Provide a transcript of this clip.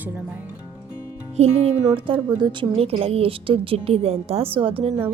ಶುರು ಮಾಡೋಣ. ಇಲ್ಲಿ ನೀವು ನೋಡ್ತಾ ಇರ್ಬೋದು ಚಿಮಣಿ ಕೆಳಗೆ ಎಷ್ಟು ಜಿಡ್ಡಿದೆ ಅಂತ. ಸೊ ಅದನ್ನು ನಾವು.